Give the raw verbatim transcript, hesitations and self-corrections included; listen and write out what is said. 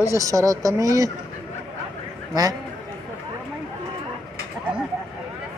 A senhora também, né?